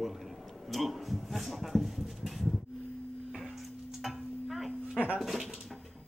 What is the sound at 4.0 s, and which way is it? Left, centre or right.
Stir, centre.